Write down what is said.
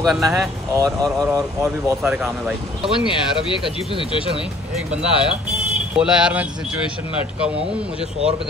करना है और भी बहुत सारे काम है भाई। समझ नहीं आया यार, अभी एक अजीब सी सिचुएशन हुई। एक बंदा आया, बोला यार मैं सिचुएशन में अटका हुआ हूँ, मुझे 100 रुपये।